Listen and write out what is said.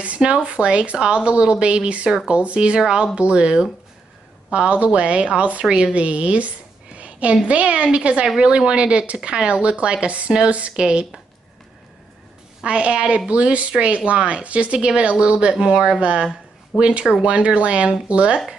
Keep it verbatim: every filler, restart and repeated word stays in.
Snowflakes, all the little baby circles, these are all blue all the way, all three of these. And then, because I really wanted it to kind of look like a snowscape, I added blue straight lines just to give it a little bit more of a winter wonderland look.